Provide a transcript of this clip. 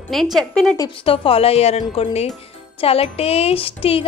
నేను చెప్పిన టిప్స్తో ఫాలో అయ్యారనుకోండి, చాలా టేస్టీగా.